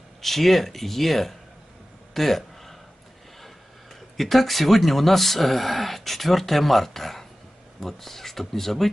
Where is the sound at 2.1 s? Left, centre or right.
Centre.